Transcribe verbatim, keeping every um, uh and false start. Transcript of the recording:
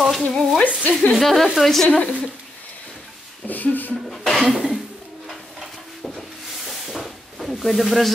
К нему в гости. Да, да, точно. Какой доброжелательный.